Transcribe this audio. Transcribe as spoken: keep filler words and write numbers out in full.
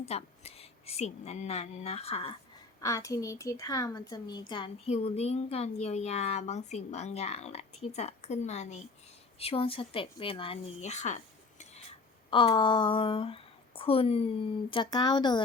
กับ สิ่งนั้นๆนะคะอ่าทีนี้ทิศทางมันจะมีการ healing การเยียวยาบางสิ่งบางอย่างแหละที่จะขึ้นมาใน ช่วง step เวลานี้ค่ะ เออคุณจะก้าวเดิน